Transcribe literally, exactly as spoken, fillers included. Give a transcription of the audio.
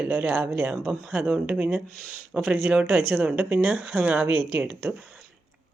രാവിലെ ആകുമ്പം. അതുകൊണ്ട് പിന്നെ ഫ്രിഡ്ജിലോട്ട് വെച്ചതുകൊണ്ട് പിന്നെ അങ്ങ് ആവി കയറ്റി എടുത്തു.